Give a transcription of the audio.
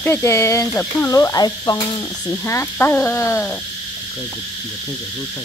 Cái chuyện giờ thằng lú iPhone xì hát tơ.